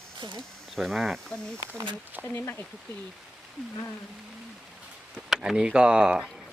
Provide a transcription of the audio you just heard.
สวยมาก ต้นนี้นางเอกทุกปี อันนี้ก็